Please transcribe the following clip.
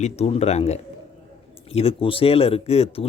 தூண்டுறாங்க. இது குசேலருக்கு.